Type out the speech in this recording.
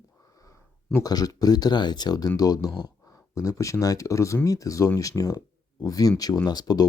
ну, кажуть, притираються один до одного. Вони починають розуміти зовнішньо, він чи вона сподобається.